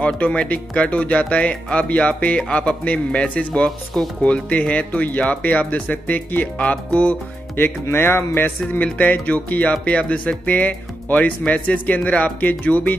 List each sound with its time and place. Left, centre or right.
0.0 s speech: left
3.5 s speech: centre
4.2 s speech: left
7.5 s music: left
8.8 s speech: left